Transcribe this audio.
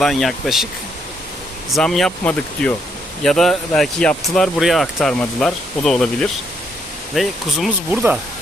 Yaklaşık zam yapmadık diyor. Ya da belki yaptılar, buraya aktarmadılar. O da olabilir. Ve kuzumuz burada.